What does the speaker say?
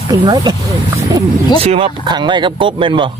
ກິນໝົດ. ຊື້ມາຂັງໄວ້ກັບກົບແມ່ນບໍ່?